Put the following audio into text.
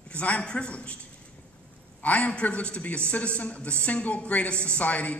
Because I am privileged. I am privileged to be a citizen of the single greatest society.